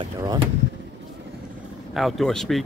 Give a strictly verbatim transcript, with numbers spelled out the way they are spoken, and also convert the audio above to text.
They're on. Outdoor speaker.